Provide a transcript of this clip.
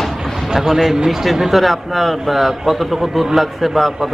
এখন এই মিষ্টির ভিতরে আপনার কতটুকু দুধ লাগছে বা কত?